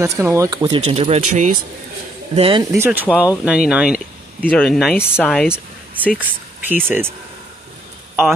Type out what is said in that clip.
That's going to look with your gingerbread trees. Then these are $12.99. These are a nice size, 6 pieces.